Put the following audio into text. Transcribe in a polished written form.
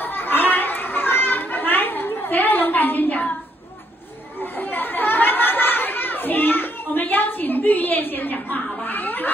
好，来，来，谁要勇敢先讲？请我们邀请绿叶先讲话，好不好？